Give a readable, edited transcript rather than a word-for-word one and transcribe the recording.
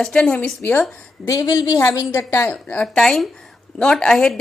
Western Hemisphere, they will be having the time not ahead.